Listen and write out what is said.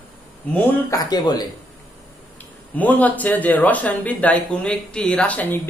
মোল কাকে বলে? মোল হচ্ছে যে রসায়ন বিদ্যায় কোনো একটি রাসায়নিক।